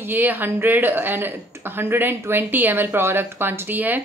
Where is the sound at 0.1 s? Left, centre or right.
Right.